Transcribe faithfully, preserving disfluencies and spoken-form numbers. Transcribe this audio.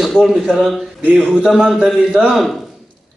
Иқбол мекарданд: беҳуда ман давидам.